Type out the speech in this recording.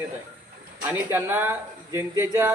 आहे आणि त्यांना जनतेच्या.